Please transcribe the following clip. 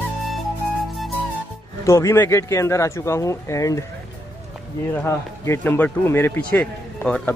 तो अभी मैं गेट के अंदर आ चुका हूँ एंड ये रहा गेट नंबर 2 मेरे पीछे। और अब।